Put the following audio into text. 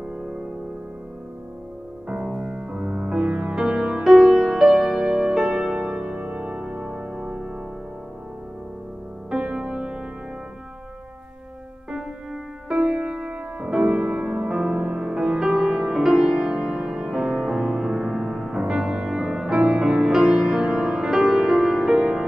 (no speech)